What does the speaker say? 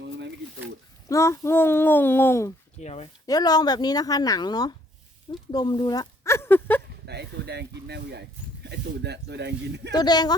ทำไมไม่กินตูด เนาะงงงงงง เกี่ยวไหม เดี๋ยวลองแบบนี้นะคะ หนังเนาะดมดูละ แต่ไอตัวแดงกินแม่ผู้ใหญ่ ไอตูดเนี่ยตัวแดงกิน ตัวแดงก็